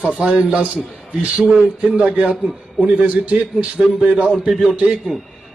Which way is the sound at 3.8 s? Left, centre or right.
Right.